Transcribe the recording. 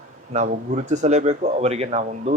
ನಾವು ಗುರುತಿಸಲೇಬೇಕು. ಅವರಿಗೆ ನಾವೊಂದು.